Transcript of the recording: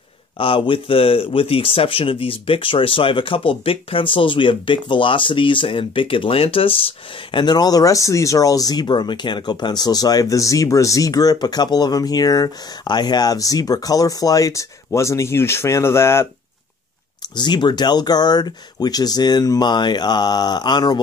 With the exception of these Bics, right? So I have a couple of Bic pencils. We have Bic Velocities and Bic Atlantis. And then all the rest of these are all Zebra mechanical pencils. So I have the Zebra Z-Grip, a couple of them here. I have Zebra Colorflight. Wasn't a huge fan of that. Zebra Delgard, which is in my honorable